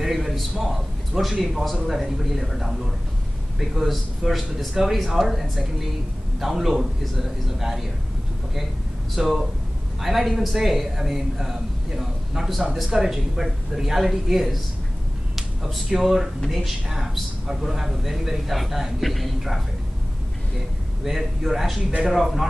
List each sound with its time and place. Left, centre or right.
0.0 s a sound: centre
1.4 s a man's voice: centre
9.1 s a man's voice: centre
21.0 s a man's voice: centre